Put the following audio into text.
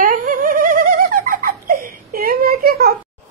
ଏ ମା, କି।